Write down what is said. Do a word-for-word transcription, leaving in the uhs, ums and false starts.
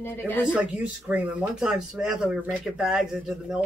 It was like you screaming. One time, Samantha, we were making bags into the mill.